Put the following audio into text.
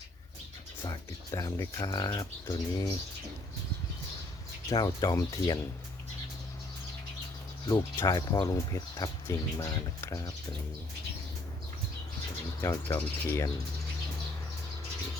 ฝากติดตามด้วยครับ ตัวนี้ เจ้าจอมเทียน ลูกชายพ่อลุงเพชรทับจริงมานะครับ ตัวนี้ เจ้าจอมเทียน